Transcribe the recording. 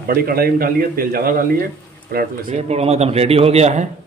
बड़ी कढ़ाई में डालिए, तेल ज़्यादा डालिए। ब्रेड पकौड़ा एकदम रेडी हो गया है।